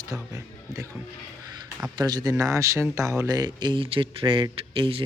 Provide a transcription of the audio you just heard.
হবে। দেখুন, আপনারা যদি না আসেন তাহলে এই যে ট্রেড, এই যে।